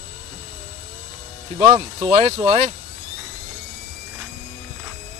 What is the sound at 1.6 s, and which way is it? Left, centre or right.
Speech, centre.